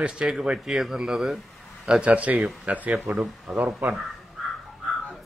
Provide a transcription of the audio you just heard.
Mistake പറ്റി എന്നുള്ളത് ചർച്ച ചെയ്യപ്പെടും, അതുറപ്പാണ്.